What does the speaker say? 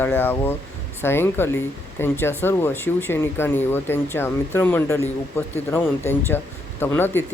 व सायंकाळी त्यांच्या सर्व शिवसैनिकांनी व त्यांच्या मित्रमंडळी उपस्थित राहून त्यांच्या तवना.